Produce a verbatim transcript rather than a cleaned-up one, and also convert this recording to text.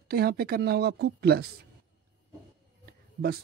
तो यहाँ पे करना होगा आपको प्लस। बस।